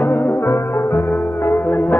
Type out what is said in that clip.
Lần.